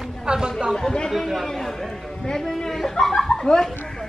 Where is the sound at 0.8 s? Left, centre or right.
Centre.